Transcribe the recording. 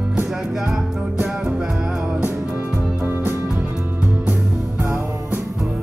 'Cause I got no doubt about it. I won't.